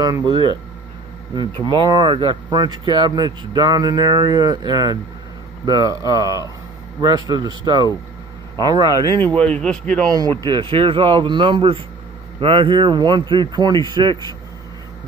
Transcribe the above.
Done with it. And tomorrow I got French cabinets, the dining area, and the rest of the stove. All right, anyways, let's get on with this. Here's all the numbers right here, 1 through 26.